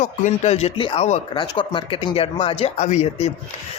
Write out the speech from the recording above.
Quintal જેટલી આવક Rajkot marketing યાર્ડમાં આજે આવી હતી.